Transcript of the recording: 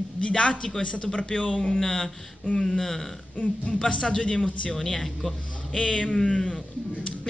Didattico, è stato proprio un passaggio di emozioni, ecco. E